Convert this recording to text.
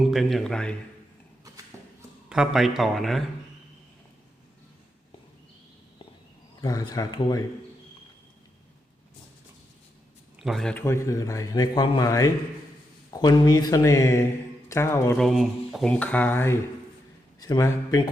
เป็นอย่างไร ถ้าไปต่อนะ ราชาถ้วย ราชาถ้วยคืออะไร ในความหมาย คนมีเสน่ห์เจ้าอารมณ์คมคาย ใช่ไหมเป็น